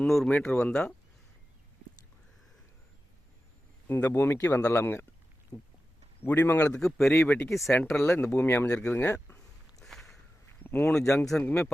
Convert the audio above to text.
300 metre வந்தால் இந்த பூமிக்கு வந்துடலாமுங்க. குடிமங்கலத்துக்கு பெரியபட்டிக்கு சென்ட்ரலில் இந்த பூமி அமைஞ்சிருக்குதுங்க. 3 ஜங்ஷனுக்குமே.